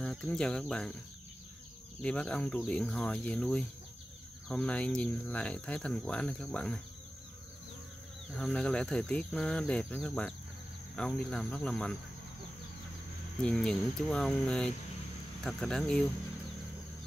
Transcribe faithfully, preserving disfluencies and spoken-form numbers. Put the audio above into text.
À, kính chào các bạn. Đi bắt ong trụ điện hò về nuôi. Hôm nay nhìn lại thấy thành quả này các bạn này. Hôm nay có lẽ thời tiết nó đẹp đó các bạn. Ong đi làm rất là mạnh. Nhìn những chú ong thật là đáng yêu.